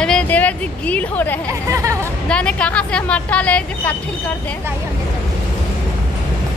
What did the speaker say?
मेरे देवर जी गील हो रहे हैं, जाने कहाँ से हम आटा ले जो कठिन कर दें।